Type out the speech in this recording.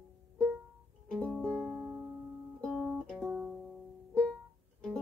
(no speech)